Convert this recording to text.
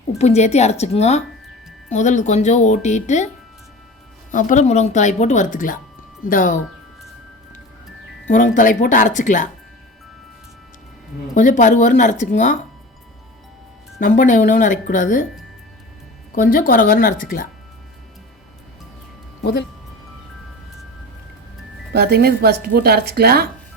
உப்பும் சேர்த்து அரைச்சிக்குங்க. முதல்ல கொஞ்சம் ஓட்டிட்டு அப்புறம் முருங்கைத்தழை போட்டு வறுத்துக்கலாம். இந்த முருங்கைத்தழை போட்டு அரைச்சிக்கலாம். கொஞ்சம் பருவருன்னு அரைச்சிக்குங்க. ரொம்ப நெவு நெவுன்னு அரைக்கக்கூடாது, கொஞ்சம் குறை குறைன்னு அரைச்சிக்கலாம். முதல் பார்த்திங்கன்னா இது ஃபஸ்ட்டு போட்டு அரைச்சிக்கலாம்.